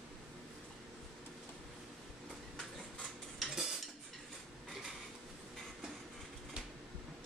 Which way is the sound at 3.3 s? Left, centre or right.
Centre.